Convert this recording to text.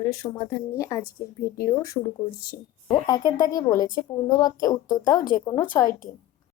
সমাধান নিয়ে আজকের ভিডিও শুরু করছি। একের দাগে বলেছে পূর্ণবাক্যে উত্তর দাও যে কোনো 6টি।